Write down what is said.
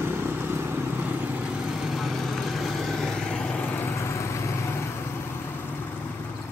(no speech)